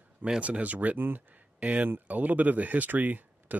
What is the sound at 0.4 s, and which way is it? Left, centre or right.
Speech, right.